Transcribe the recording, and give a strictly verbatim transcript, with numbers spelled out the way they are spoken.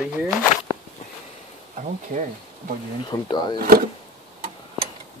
Here? I don't care about your I'm intake. dying.